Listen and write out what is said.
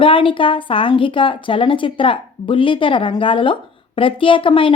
పౌరాణిక, సాంఘిక, చలనచిత్ర, బుల్లితెర రంగాలలో ప్రత్యేకమైన.